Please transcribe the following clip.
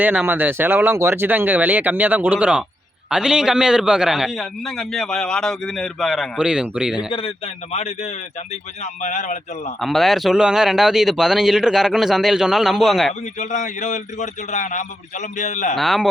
நம்ம அந்த செலவெல்லாம் குறைச்சி தான் இங்கே விலையை கம்மியாக தான் கொடுக்குறோம். அதுலேயும் கம்மியாக எதிர்பார்க்குறாங்க. இன்னும் கம்மியா வாடகை இருக்குதுன்னு எதிர்பார்க்கறாங்க. புரியுதுங்க, புரியுதுங்க. இருக்கிறது தான். இந்த மாடு இது சந்தைக்கு போச்சுன்னா 50,000 விலை சொல்லலாம். 50,000 சொல்லுவாங்க. ரெண்டாவது இது 15 லிட்டர் கறக்குன்னு சந்தையில் சொன்னாலும் நம்புவாங்க. அவங்க சொல்றாங்க 20 லிட்டர் கூட சொல்றாங்க. நாம இப்படி சொல்ல முடியாதுல்ல. நாம.